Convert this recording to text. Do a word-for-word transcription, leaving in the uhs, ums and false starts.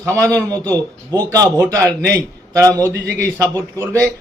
থামানোর মতো বোকা ভোটার নেই, তারা মোদিজিকেই সাপোর্ট করবে।